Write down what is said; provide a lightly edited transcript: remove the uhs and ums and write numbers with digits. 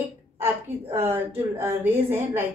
एक आपकी जो रेज हैं लाइट।